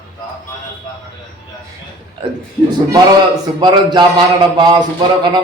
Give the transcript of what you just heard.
Subbarao job మానాడబ్బా. Subbarao కన్నా.